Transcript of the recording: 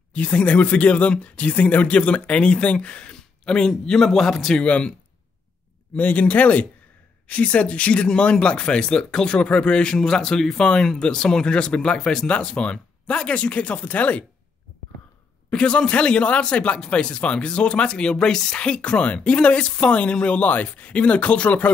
Do you think they would forgive them? Do you think they would give them anything? I mean, you remember what happened to Megyn Kelly? She said she didn't mind blackface, that cultural appropriation was absolutely fine, that someone can dress up in blackface and that's fine. That gets you kicked off the telly. Because on telly, you're not allowed to say blackface is fine, because it's automatically a racist hate crime. Even though it's fine in real life, even though cultural